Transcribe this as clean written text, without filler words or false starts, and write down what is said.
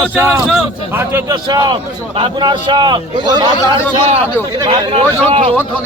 1400, 1500, 1500, 1500।